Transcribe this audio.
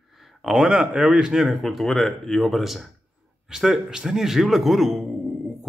A ona, evo vidiš njene kulture i obraza. Šta nije živjela goru u